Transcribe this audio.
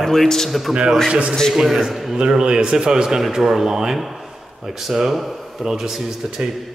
Relates to the proportion of the square. No, just taking it literally as if I was going to draw a line, like so, but I'll just use the tape.